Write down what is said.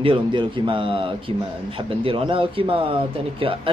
نديرو كيما نحب نديرو أنا، كيما تاني.